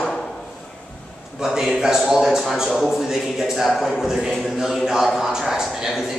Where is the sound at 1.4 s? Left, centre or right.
Centre.